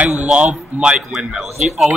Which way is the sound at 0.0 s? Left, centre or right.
Right.